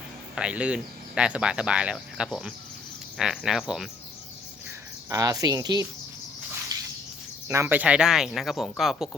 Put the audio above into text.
ไหลลื่นได้สบายๆแล้วนะครับผม นะครับผม สิ่งที่ นำไปใช้ได้นะครับผมก็พวก